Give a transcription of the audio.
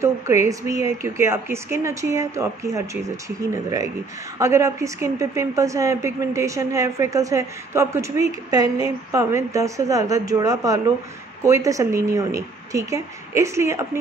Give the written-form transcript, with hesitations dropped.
तो क्रेज़ भी है, क्योंकि आपकी स्किन अच्छी है तो आपकी हर चीज़ अच्छी ही नज़र आएगी। अगर आपकी स्किन पे पिंपल्स हैं, पिगमेंटेशन है, फ्रेकल्स है, तो आप कुछ भी पहने, भावें 10,000 का जोड़ा पा लो, कोई तसल्ली नहीं होनी, ठीक है। इसलिए अपनी।